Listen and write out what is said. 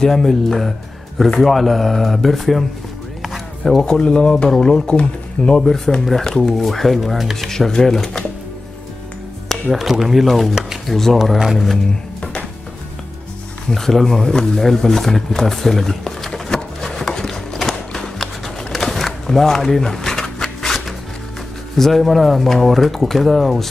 يعمل review على perfume. هو كل اللي أنا أقدر أقوله لكم ان هو perfume ريحته حلوة يعني، شغالة، ريحته جميلة وظاهره يعني من خلال العلبة اللي كانت متقفله دي. ما علينا، زي ما أنا ما وريتكم كده.